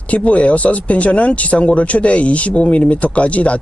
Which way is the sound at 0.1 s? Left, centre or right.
Left.